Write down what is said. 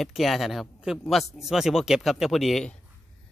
ห็ดแก่แท้นะครับ คือว่าสิบ่เก็บครับ แต่พอดี